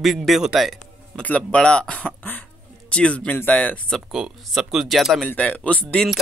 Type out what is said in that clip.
Big day होता है, मतलब बड़ा चीज़ मिलता है सबको, सब कुछ ज़्यादा मिलता है उस दिन का।